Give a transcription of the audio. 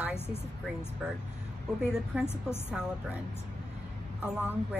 Diocese of Greensburg, will be the principal celebrant, along with